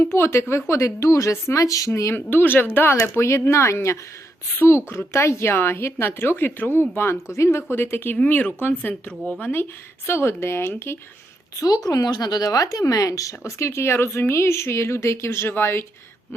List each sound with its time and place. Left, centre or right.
0.0 s speech: left
2.1 s speech: left
3.1 s speech: left
7.3 s speech: left
9.4 s speech: left
11.6 s speech: left